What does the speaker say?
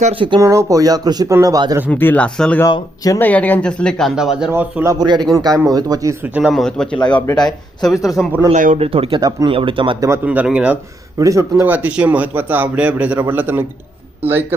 नमस्कार शेतकरी, पाहूया कृषी उत्पन्न बाजार समिती लासलगाव चेन्नई या ठिकाणचे असले कांदा बाजारभाव. सोलापूर या ठिकाणी काय महत्त्वाची सूचना, महत्त्वाची लाईव्ह अपडेट आहे. सविस्तर संपूर्ण लाईव्ह अपडेट थोडक्यात आपण या व्हिडिओच्या माध्यमातून जाणून घेणार आहोत. व्हिडिओ शेवटपर्यंत बघा, अतिशय महत्त्वाचा हा व्हिडिओ. व्हिडिओ जर आवडला तर नक्की लाईक.